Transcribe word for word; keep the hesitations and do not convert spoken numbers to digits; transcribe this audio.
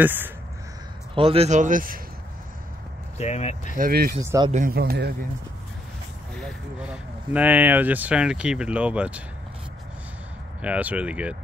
This. Hold this, hold this. Damn it. Maybe you should start doing from here again. No, I was just trying to keep it low, but yeah, that's really good.